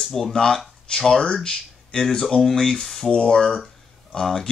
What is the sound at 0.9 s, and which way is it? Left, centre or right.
Speech, left.